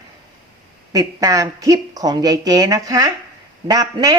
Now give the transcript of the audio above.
ติดตามคลิปของยายเจนะคะ ดับแน่